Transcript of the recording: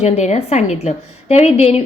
देण्यास सांगितलं. त्यावेळी.